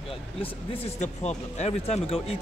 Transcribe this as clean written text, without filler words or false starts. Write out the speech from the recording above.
Listen, this is the problem. Every time we go eat.